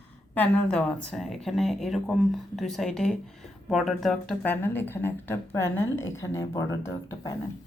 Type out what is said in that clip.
Panel দেওয়া আছে। এখানে এরকম দুই সাইডে বর্ডার দেওয়া একটা প্যানেল, এখানে একটা প্যানেল, এখানে বর্ডার দেওয়া একটা প্যানেল।